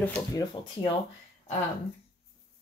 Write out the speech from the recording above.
Beautiful, beautiful teal.